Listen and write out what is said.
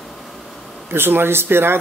Personagem esperado.